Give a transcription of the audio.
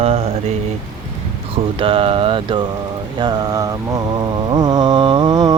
খুদা দয়াময়।